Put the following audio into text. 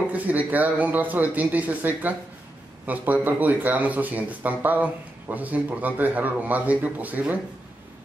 Porque si le queda algún rastro de tinta y se seca, nos puede perjudicar a nuestro siguiente estampado. Por eso es importante dejarlo lo más limpio posible.